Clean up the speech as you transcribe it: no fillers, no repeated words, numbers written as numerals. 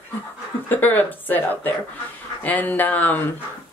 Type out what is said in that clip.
They're upset out there. And